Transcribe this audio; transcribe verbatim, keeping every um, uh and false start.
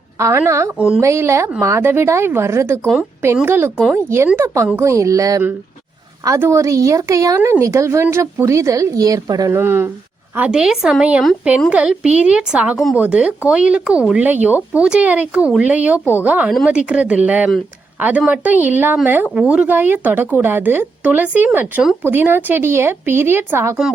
ஆனா உண்மையில மாதவிடாய் வர்றதுக்கும் பெண்களுக்கும் எந்த பங்கும் இல்லை. அது ஒரு இயற்கையான நிகழ்வுன்ற புரிதல் ஏற்படணும். அதே சமயம் பெண்கள் பீரியட்ஸ் ஆகும்போது கோயிலுக்கு உள்ளேயோ பூஜை அறைக்கு உள்ளேயோ போக அனுமதிக்கிறதில்ல. அது மட்டும் இல்லாம ஊறுகாய தொடக்கூடாது. துளசி மற்றும் புதினா செடியை பீரியட்ஸ் ஆகும்.